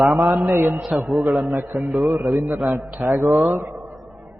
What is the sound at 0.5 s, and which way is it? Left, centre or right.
Speech, right.